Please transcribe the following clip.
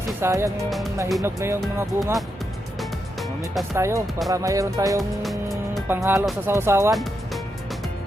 Kasi sayang yung nahinog na yung mga bunga. Mamitas tayo para mayroon tayong panghalo sa sausawan.